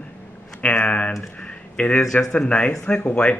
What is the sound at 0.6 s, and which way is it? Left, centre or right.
Speech, left.